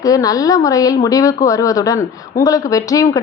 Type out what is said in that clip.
நல்ல முறையில் முடிவுக்கு வருவதுடன் உங்களுக்கு வெற்றியும்.